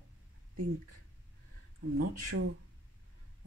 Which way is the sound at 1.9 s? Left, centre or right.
Right.